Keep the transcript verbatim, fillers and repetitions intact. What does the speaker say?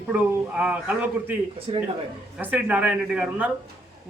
ఇప్పుడు ఆ కల్వకుర్తి కసిరెడ్డి నారాయణ రెడ్డి గారు ఉన్నారు.